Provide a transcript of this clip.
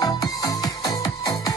(no speech)